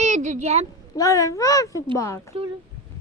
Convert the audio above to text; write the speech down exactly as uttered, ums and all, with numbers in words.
Edeceğim. Bak. Dur.